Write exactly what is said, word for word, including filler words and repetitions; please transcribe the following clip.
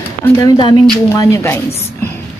Ang dami-daming bunga niya, guys.